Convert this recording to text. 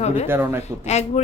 হবে। 13 আনা 1 রতি। 1 ভরি।